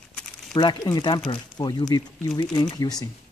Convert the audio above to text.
Black ink damper for UV ink using.